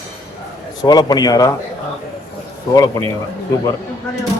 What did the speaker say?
சோள பணியாரம், சோள பணியாரம் சூப்பர்.